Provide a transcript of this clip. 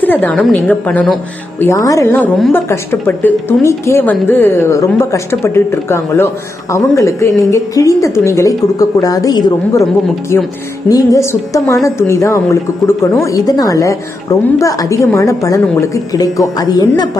தானம் நீங்க பண்ணணும். யாரெல்லாம் ரொம்ப கஷ்டப்பட்டு துணிக்கே ரொம்ப கஷ்டப்பட்டுட்டு இருக்காங்களோ அவங்களுக்கு நீங்க கிழிந்த துணிகளை கொடுக்க கூடாது. இது ரொம்ப ரொம்ப முக்கியம். நீங்க சுத்தமான துணி தான் அவங்களுக்கு கொடுக்கணும். இதனால ரொம்ப அதிகமான பலன் உங்களுக்கு கிடைக்கும். அது என்ன